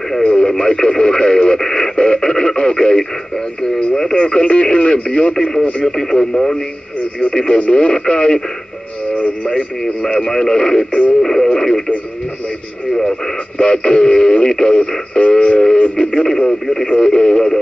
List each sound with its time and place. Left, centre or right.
0.2 s radio: left
5.9 s radio: centre
9.1 s radio: left
9.5 s radio: left
10.9 s music: left
11.4 s radio: centre
13.6 s radio: left
15.1 s a sound: left
15.7 s radio: left
16.3 s radio: centre